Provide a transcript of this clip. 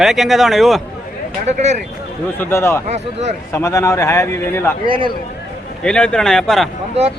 ಬೆಳಗ್ಗೆ ಹೆಂಗದವಣ್ಣ ಇವು? ಎರಡು ಕಡೆ ರೀ. ಇವು ಸುದ್ದ ಅದಾವ? ಹಾಂ, ಸುದ್ದ ರೀ. ಸಮಾಧಾನ ಅವ್ರಿ, ಹಾಯದ ಏನಿಲ್ಲ? ಏನಿಲ್ಲ. ಏನು ಹೇಳ್ತೀರಣ್ಣ ವ್ಯಾಪಾರ? 1.10.